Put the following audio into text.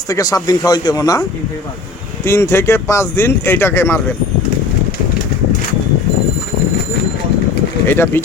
থেকে 7 দিন খাওয়াইতে হবে না, 3 থেকে 5 দিন এইটাকে মারবেন। এটা।